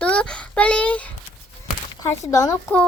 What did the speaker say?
빨리 다시 넣어놓고.